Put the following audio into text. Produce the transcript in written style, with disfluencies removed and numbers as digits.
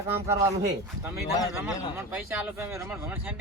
કામ કરવાનું છે. તમે રમણ ભમણ પૈસા આલો તો અમે રમણ ભમણ.